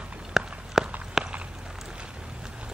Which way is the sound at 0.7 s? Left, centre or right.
Centre.